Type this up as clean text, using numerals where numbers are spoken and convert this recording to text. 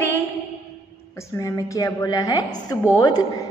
उसमें हमें क्या बोला है? सुबोध।